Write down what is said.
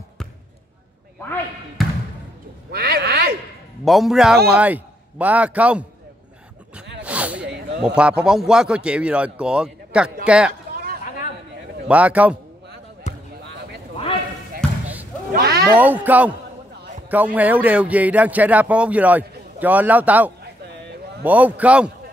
Bóng ra ngoài 3-0. Một pha phát bóng quá khó chịu gì rồi của Cắc Ke. 3-0. 4-0. Không hiểu điều gì đang xảy ra pha bóng vừa rồi cho Lao Táo. 4-0.